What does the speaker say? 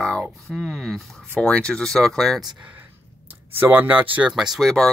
4 inches or so clearance. So I'm not sure if my Swaybar